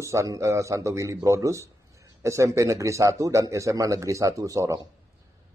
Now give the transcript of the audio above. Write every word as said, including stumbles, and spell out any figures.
San, uh, Santo Willibrordus, S M P Negeri satu dan S M A Negeri satu Sorong.